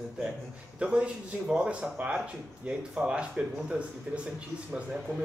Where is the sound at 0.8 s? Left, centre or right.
Centre.